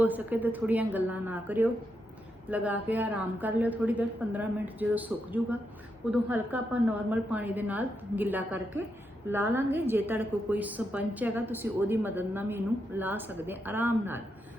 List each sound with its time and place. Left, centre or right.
0.0 s a woman's voice: centre